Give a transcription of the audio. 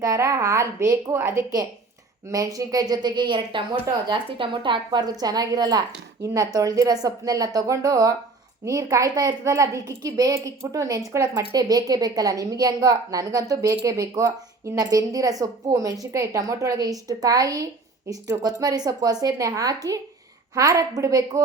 ಖಾರ ಹಾಲು ಬೇಕು. ಅದಕ್ಕೆ ಮೆಣಸಿನ್ಕಾಯಿ ಜೊತೆಗೆ 2 ಟೊಮೊಟೊ, ಜಾಸ್ತಿ ಟೊಮೊಟೊ ಹಾಕ್ಬಾರ್ದು, ಚೆನ್ನಾಗಿರಲ್ಲ. ಇನ್ನು ತೊಳೆದಿರೋ ಸೊಪ್ಪನ್ನೆಲ್ಲ ತೊಗೊಂಡು ನೀರು ಕಾಯ್ತಾ ಇರ್ತದಲ್ಲ, ಅದು ಕಿಕ್ಕಿ ಬೇಯಕ್ಕೆ ಇಕ್ಬಿಟ್ಟು ನೆಂಚ್ಕೊಳಕ್ಕೆ ಮೊಟ್ಟೆ ಬೇಕೇ ಬೇಕಲ್ಲ ನಿಮಗೆ, ಹಂಗೋ ನನಗಂತೂ ಬೇಕೇ ಬೇಕು. ಇನ್ನು ಬೆಂದಿರೋ ಸೊಪ್ಪು, ಮೆಣಸಿನ್ಕಾಯಿ, ಟೊಮೊಟೊ ಒಳಗೆ ಇಷ್ಟು ಕಾಯಿ, ಇಷ್ಟು ಕೊತ್ತಂಬರಿ ಸೊಪ್ಪು ಹಸಿರನ್ನೇ ಹಾಕಿ ಹಾರಕ್ಕೆ ಬಿಡಬೇಕು.